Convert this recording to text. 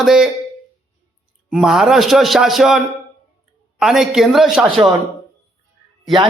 महाराष्ट्र शासन आणि केंद्र शासन.